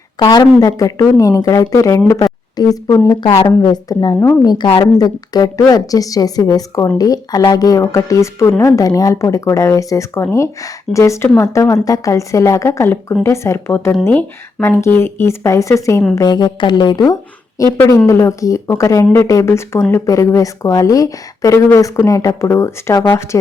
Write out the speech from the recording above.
కారం తగ్గట్టు నేను ఇక్కడైతే 2 టీ స్పూన్లు కారం వేస్తున్నాను. మీ కారం తగ్గట్టు అడ్జస్ట్ చేసి వేసుకోండి. అలాగే 1 టీ స్పూన్ ధనియాల పొడి కూడా వేసేసుకొని జస్ట్ మొత్తం అంతా కలిసేలాగా కలుపుకుంటే సరిపోతుంది. మనకి ఈ స్పైసెస్ ఏం వేగక్కర్లేదు. ఇప్పుడు ఇందులోకి ఒక 2 టేబుల్ స్పూన్లు పెరుగు వేసుకోవాలి. పెరుగు వేసుకునేటప్పుడు స్టవ్ ఆఫ్.